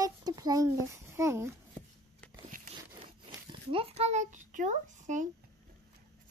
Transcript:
Like to playing this thing. This color draw thing.